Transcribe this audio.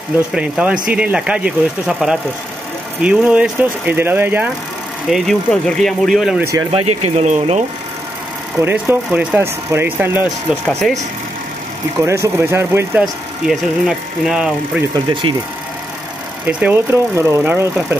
Nos presentaban cine en la calle con estos aparatos. Y uno de estos, el de lado de allá, es de un profesor que ya murió de la Universidad del Valle, que nos lo donó. Con esto, con estas, por ahí están los cassettes, y con eso comienza a dar vueltas, y eso es un proyector de cine. Este otro nos lo donaron otras personas.